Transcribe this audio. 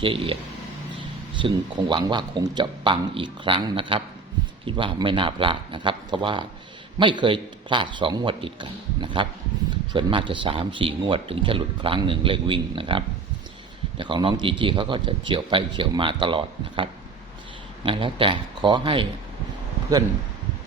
จ๊เอียด ซึ่งคงหวังว่าคงจะปังอีกครั้งนะครับ คิดว่าไม่น่าพลาดนะครับ เพราะว่าไม่เคยพลาด2งวดติดกันนะครับ ส่วนมากจะ3-4งวดถึงจะหลุดครั้งหนึ่งเลขวิ่งนะครับ แต่ของน้องจีจี้เขาก็จะเฉียวไปเฉียวมาตลอดนะครับ แล้วแต่ขอให้เพื่อน